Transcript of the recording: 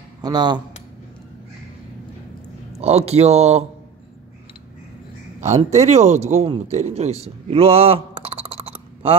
하나. 어, 귀여워. 안 때려. 누가 보면 때린 적 있어. 일로 와. 봐.